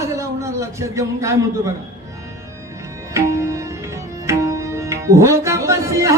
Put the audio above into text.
लावणार, लक्षात घ्या. म्हणून काय म्हणतो बघा. होगा मसीहा.